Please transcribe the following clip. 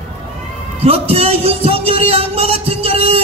그렇게 윤석열이 악마 같은 자를.